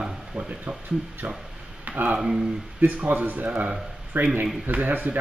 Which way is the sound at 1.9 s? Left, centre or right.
Right.